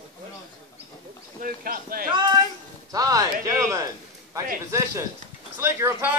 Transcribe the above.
Blue cut leg. Time! Time, Ready. Gentlemen. Back to positions. Select your opponent.